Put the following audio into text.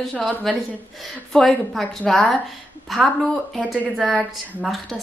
Geschaut, weil ich jetzt vollgepackt war. Pablo hätte gesagt, mach das.